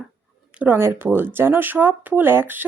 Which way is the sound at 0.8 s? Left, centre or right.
Right.